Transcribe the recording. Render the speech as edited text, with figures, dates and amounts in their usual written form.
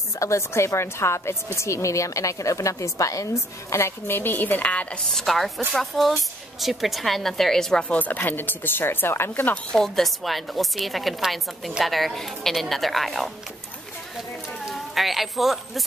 This is a Liz Claiborne top. It's petite medium, and I can open up these buttons, and I can maybe even add a scarf with ruffles to pretend that there is ruffles appended to the shirt. So I'm gonna hold this one, but we'll see if I can find something better in another aisle. All right, I pull this